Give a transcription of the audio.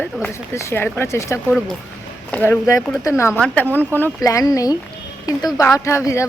তোমাদের সাথে শেয়ার করার চেষ্টা করব। এবার উদয়পুরে তো নামার তেমন কোনো প্ল্যান নেই, কিন্তু পাটা ভেজাবো।